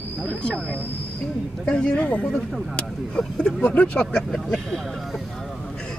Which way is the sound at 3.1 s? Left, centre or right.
Centre.